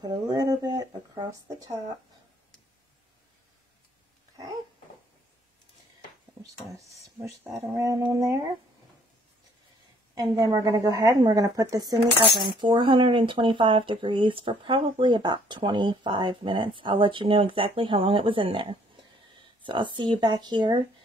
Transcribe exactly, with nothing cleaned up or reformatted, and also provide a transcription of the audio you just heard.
Put a little bit across the top. Okay. I'm just gonna smush that around on there. And then we're gonna go ahead and we're gonna put this in the oven, four hundred twenty-five degrees for probably about twenty-five minutes. I'll let you know exactly how long it was in there. So I'll see you back here.